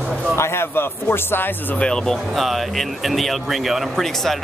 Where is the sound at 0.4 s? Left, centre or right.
Left.